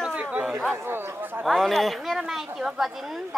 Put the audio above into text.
अनि मेरो माइती हो गजिन।